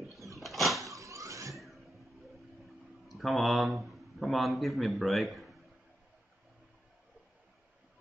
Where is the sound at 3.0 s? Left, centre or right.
Centre.